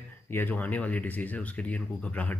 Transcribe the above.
या जो आने वाली डिसीज़ है उसके लिए इनको घबराहट।